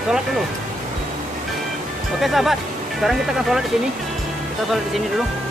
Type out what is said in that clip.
Sholat dulu. Oke sahabat, sekarang kita akan sholat di sini. Kita sholat di sini dulu.